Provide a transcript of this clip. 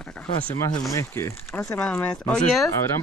Acá. Hace más de un mes que... Hace más de un mes. Hoy No sé, es habrán